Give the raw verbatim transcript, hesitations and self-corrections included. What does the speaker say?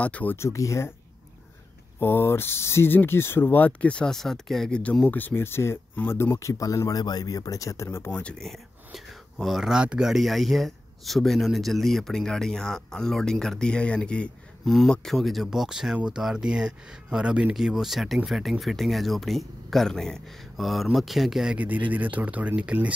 बात हो चुकी है और सीज़न की शुरुआत के साथ साथ क्या है कि जम्मू कश्मीर से मधुमक्खी पालन वाले भाई भी अपने क्षेत्र में पहुंच गए हैं। और रात गाड़ी आई है, सुबह इन्होंने जल्दी अपनी गाड़ी यहाँ अनलोडिंग कर दी है, यानी कि मक्खियों के जो बॉक्स हैं वो उतार दिए हैं और अब इनकी वो सेटिंग फैटिंग फिटिंग है जो अपनी कर रहे हैं। और मक्खियाँ क्या है कि धीरे धीरे थोड़े थोड़े निकलनी।